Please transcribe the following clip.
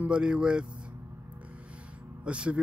Somebody with a severe